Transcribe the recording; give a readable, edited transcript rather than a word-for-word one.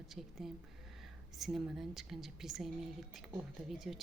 Çektim. Sinemadan çıkınca pizza yemeye gittik. Orada video.